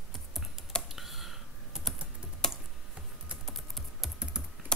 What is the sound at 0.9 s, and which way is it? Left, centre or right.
Computer keyboard, centre.